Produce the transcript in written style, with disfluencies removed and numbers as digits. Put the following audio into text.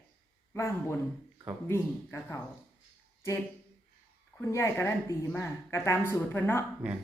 ว่างบน ครับ วิ่งกับเขา7คุณยายการันตีมาก็ตามสูตรเพิ่นเนาะ แม่น